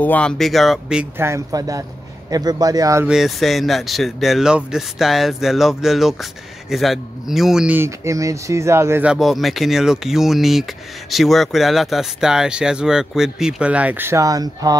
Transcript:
We want big her up big time for that. Everybody always saying that they love the styles, they love the looks. It's a unique image. She's always about making you look unique. She worked with a lot of stars. She has worked with people like Sean Paul.